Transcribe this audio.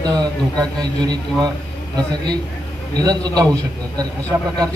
धोका किंवा इंजुरी किंवा प्रसंगी निधन सुद्धा होऊ शकतं. तर अशा प्रकारची.